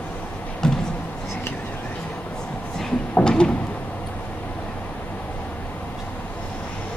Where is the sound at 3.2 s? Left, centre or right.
Centre.